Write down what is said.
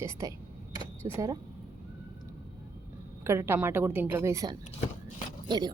వచ్చేస్తాయి. చూసారా, ఇక్కడ టమాటా కూడా దీంట్లో వేసాను. ఇది.